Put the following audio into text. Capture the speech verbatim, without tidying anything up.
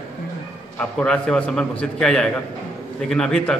आपको राज्य सेवा संवर्ग घोषित किया जाएगा, लेकिन अभी तक।